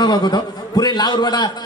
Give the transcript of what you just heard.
गएको त पुरै लाउरबाट।